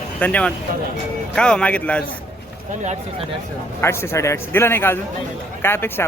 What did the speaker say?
धन्यवाद. काय भाव मागितला आज? 800, 850. 800, 850. दिला नाही का अजून? काय अपेक्षा?